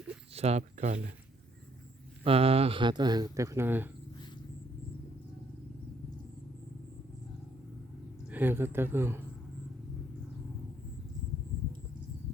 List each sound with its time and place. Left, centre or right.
0.3 s speech: right
2.2 s speech: right; by 3.9 s centre
8.3 s speech: centre